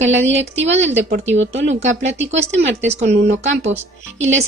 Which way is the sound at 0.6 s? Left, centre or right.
Right.